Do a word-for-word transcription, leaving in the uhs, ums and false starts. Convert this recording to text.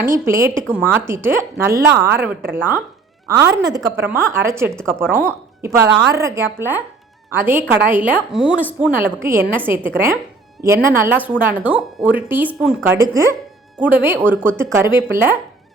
தனி பிளேட்டுக்கு மாற்றிட்டு நல்லா ஆற விட்டுறலாம். ஆறுனதுக்கப்புறமா அரைச்சி எடுத்துக்க போகிறோம். இப்போ அது ஆறுற கேப்பில் அதே கடாயில் மூணு ஸ்பூன் அளவுக்கு எண்ணெய் சேர்த்துக்கிறேன். எண்ணெய் நல்லா சூடானதும் ஒரு டீஸ்பூன் கடுகு, கூடவே ஒரு கொத்து கருவேப்பிலை.